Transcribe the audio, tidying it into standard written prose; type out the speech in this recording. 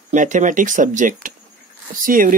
Mathematics subject. See.